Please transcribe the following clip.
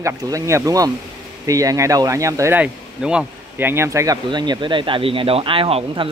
Gặp chủ doanh nghiệp đúng không? Thì ngày đầu là anh em tới đây đúng không? Thì anh em sẽ gặp chủ doanh nghiệp tới đây, tại vì ngày đầu ai họ cũng tham.